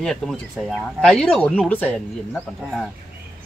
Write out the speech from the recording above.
எடுத்து முடிச்சுக்க செய்யா. தயிரை ஒண்ணு விடு செய்யா. நீ என்ன பண்ற?